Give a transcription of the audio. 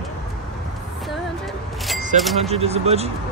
700. 700 is the budget?